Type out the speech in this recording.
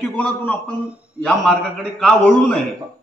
दृष्टिकोनातून आपण या मार्गाकडे का वळू नये?